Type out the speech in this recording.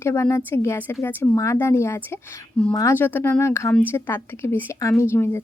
বানাচ্ছে, গ্যাসের কাছে মা দাঁড়িয়ে আছে। মা যতটা না ঘামছে তার থেকে বেশি আমি ঘেমে যাচ্ছি।